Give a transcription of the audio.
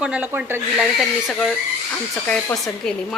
कोणाला कॉन्ट्रॅक्ट दिला आणि त्यांनी सगळं आमचं काय पसंत केली. मग.